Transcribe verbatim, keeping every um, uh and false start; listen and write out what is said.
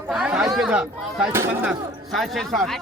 सहाशे दहा, सहाशे पन्नास, सहाशे साठ.